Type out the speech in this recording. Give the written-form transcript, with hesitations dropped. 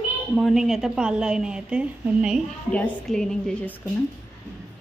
Morning అయితే పాలు తాగినవి అయితే ఉన్నాయి, గ్యాస్ క్లీనింగ్ చేసేసుకున్నాం.